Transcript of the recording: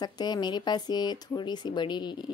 सकते हैं। मेरे पास ये थोड़ी सी बड़ी।